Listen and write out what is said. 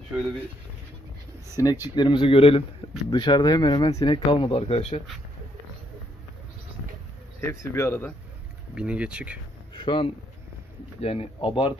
Şöyle bir sinekçiklerimizi görelim. Dışarıda hemen hemen sinek kalmadı arkadaşlar. Hepsi bir arada. Bini geçik. Şu an yani abartı.